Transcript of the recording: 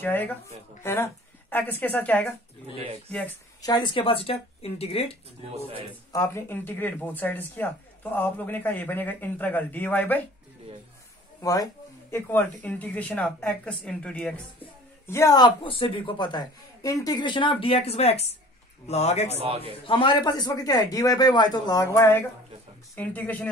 आएगा, है ना? X के साथ क्या आएगा? Dx। शायद इसके बाद स्टेप इंटीग्रेट, आपने integrate both sides किया तो आप लोगों ने कहा ये बनेगा integral dy by y equal to integration of x into dx। ये आपको सभी को पता है। Integration of dx by x log x, हमारे पास इस वक्त क्या है dy by y, तो log y आएगा। इंटीग्रेशन।